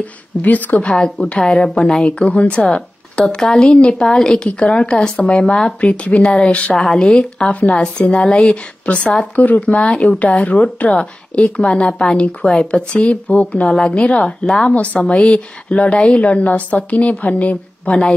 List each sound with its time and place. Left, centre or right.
0.0 s speech: left
0.8 s a woman's voice: centre
4.5 s a woman's voice: left; by 5.8 s centre
5.8 s speech: left
6.2 s a woman's voice: centre
6.5 s speech: left
6.8 s a woman's voice: centre
8.8 s a woman's voice: left